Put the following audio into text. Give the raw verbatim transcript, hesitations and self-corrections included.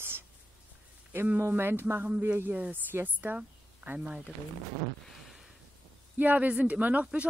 Im Moment machen wir hier Siesta. Einmal drehen. Ja, wir sind immer noch Bischof.